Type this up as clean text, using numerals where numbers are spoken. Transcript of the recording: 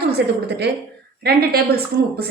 சேர்த்து கொடுத்துட்டு 2 table spoon உப்பு.